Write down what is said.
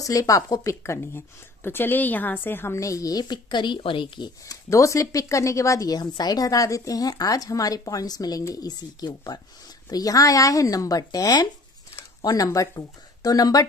Slip आपको pick करनी है। तो चलिए यहाँ से हमने ये पिक करी और एक ये, दो स्लिप पिक करने के बाद ये हम साइड हटा देते हैं। आज हमारे पॉइंट्स मिलेंगे इसी के ऊपर। तो यहाँ आया है नंबर 10 और नंबर 2। तो नंबर